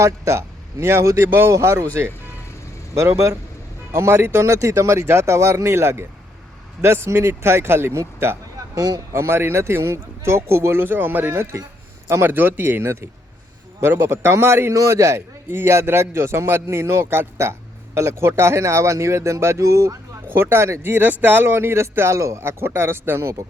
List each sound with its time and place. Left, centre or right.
0.0 s speech: right
2.9 s speech: right
8.5 s a sound: right
9.1 s speech: right
20.2 s speech: right
20.9 s speech: right